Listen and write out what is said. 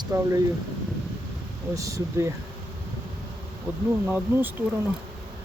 Ставлю ось сюди одну на одну сторону.